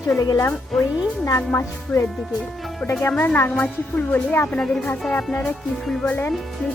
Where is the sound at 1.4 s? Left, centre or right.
Left.